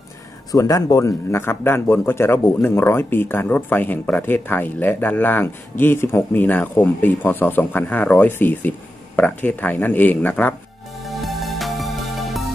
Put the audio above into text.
ส่วนด้านบนนะครับด้านบนก็จะระบุ 100 ปีการรถไฟแห่งประเทศไทยและด้านล่าง 26 มีนาคม ปีพ.ศ. 2540 ประเทศไทยนั่นเองนะครับ